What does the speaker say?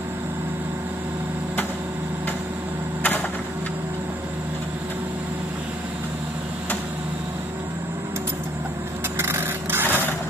(no speech)